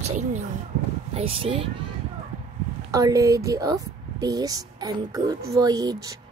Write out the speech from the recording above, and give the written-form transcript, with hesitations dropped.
Sa inyo ay si Our Lady of Peace and Good Voyage.